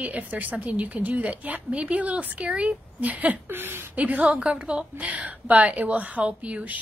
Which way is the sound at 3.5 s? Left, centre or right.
Right.